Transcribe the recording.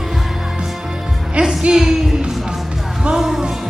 เอสกิโม